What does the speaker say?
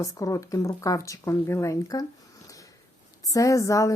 З коротким рукавчиком біленька. Це залишок.